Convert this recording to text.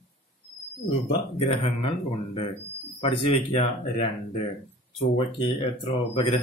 ഉപഗ്രഹങ്ങൾ ഉണ്ട്? പഠിച്ചു വെക്കുക, 2. ചൊവ്വയ്ക്ക് എത്ര ഉപഗ്രഹ?